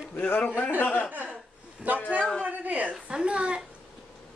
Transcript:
I don't matter. Don't tell them what it is. I'm not.